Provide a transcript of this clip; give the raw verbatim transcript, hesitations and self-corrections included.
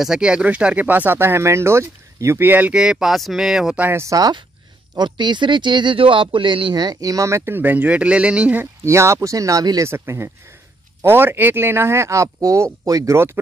जैसा कि एग्रोस्टार के पास आता है मेंडोज, यूपीएल के पास में होता है साफ। और तीसरी चीज़ जो आपको लेनी है, इमामेक्टिन बेंजोएट ले लेनी है, या आप उसे ना भी ले सकते हैं। और एक लेना है आपको कोई ग्रोथ।